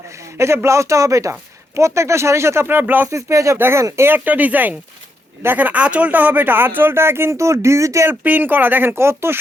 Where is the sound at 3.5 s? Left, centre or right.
Right.